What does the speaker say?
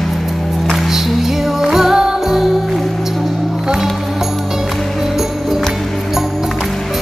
属于我们的童话。